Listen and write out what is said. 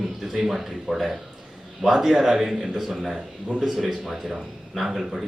திசை மாற்றி போட வாத்தியாராவேன் என்று சொன்ன குண்டு சுரேஷ் மாத்திரம் நாங்கள்.